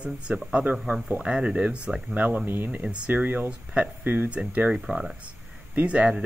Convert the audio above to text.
Of other harmful additives like melamine in cereals, pet foods, and dairy products. These additives